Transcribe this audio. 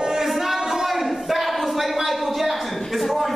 It's not going backwards like Michael Jackson. It's going